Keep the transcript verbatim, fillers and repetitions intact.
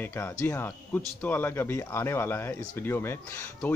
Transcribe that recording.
का। जी हाँ, कुछ तो अलग अभी आने वाला है इस वीडियो में। तो।